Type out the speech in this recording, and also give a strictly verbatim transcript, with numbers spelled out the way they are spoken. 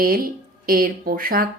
এর পোশাক।